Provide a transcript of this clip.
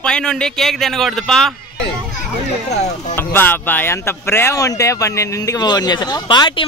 పైనుండి కేక్ తినకూడదు పా. అబ్బా అబ్బా, ఎంత ప్రేమ ఉంటే 12ంటికి ఫోన్ చేస్తా పార్టీ.